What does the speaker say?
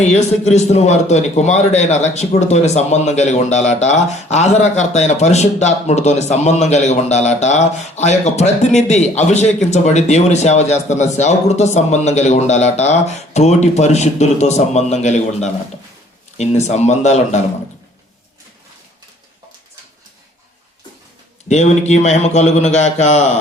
యేసుక్రీస్తుల వారితోని కుమారుడైన రక్షకుడితోని సంబంధం కలిగి ఉండాలట. ఆదరణకర్త అయిన పరిశుద్ధాత్ముడితోని సంబంధం కలిగి ఉండాలట. ఆ యొక్క ప్రతినిధి అభిషేకించబడి దేవుని సేవ చేస్తున్న సేవకుడితో సంబంధం కలిగి ఉండాలట. తోటి పరిశుద్ధులతో సంబంధం కలిగి ఉండాలట. ఇన్ని సంబంధాలు ఉండాలి మనకు. దేవునికి మహిమ కలుగునుగాక.